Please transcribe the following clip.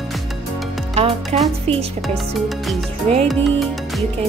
Our catfish pepper soup is ready. You can